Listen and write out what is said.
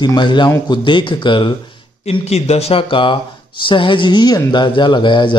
महिलाओं को देखकर इनकी दशा का सहज ही अंदाजा लगाया जा।